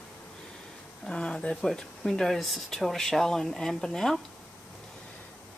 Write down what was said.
The windows tortoiseshell and amber now.